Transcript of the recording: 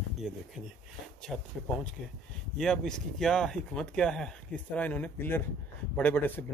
ये देखें जी, छत पे पहुंच के ये अब इसकी क्या हिकमत क्या है, किस तरह इन्होंने पिलर बड़े बड़े से।